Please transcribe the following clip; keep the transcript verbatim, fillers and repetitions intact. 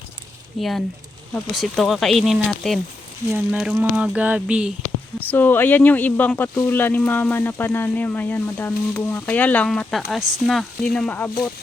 Yan. Tapos ito kakainin natin. Yan, merong mga gabi. So, ayan yung ibang patula ni mama na pananim. Ayan, madaming bunga. Kaya lang, mataas na. Hindi na maabot.